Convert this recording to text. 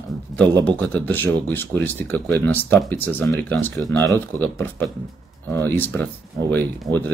длабоката држава го искористи како една стапица за американскиот народ, кога прв пат избра овој